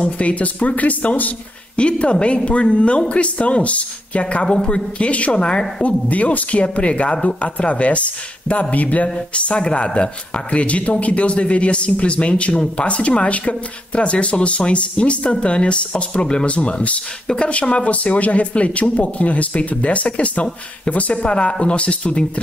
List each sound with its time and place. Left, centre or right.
0.0 s speech: left
1.8 s speech: left
4.5 s speech: left
9.5 s speech: left